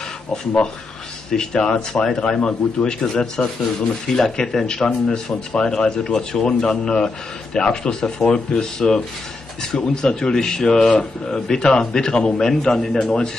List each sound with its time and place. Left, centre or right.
1.3 s speech: centre